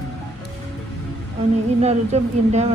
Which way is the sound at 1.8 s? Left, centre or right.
Centre.